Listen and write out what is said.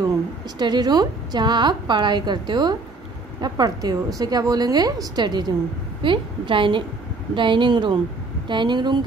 Room. Study room जहाँ आप पढ़ाई करते हो या पढ़ते हो, उसे क्या बोलेंगे? Study room. फिर dining room. Dining room.